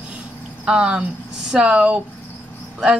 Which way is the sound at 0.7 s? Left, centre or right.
Centre.